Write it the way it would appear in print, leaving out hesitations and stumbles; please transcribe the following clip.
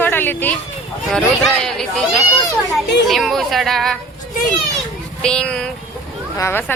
Soda લીધી, રુદ્રએ લીધી છે લીંબુ સોડા, સ્ટિંગ. વસંત.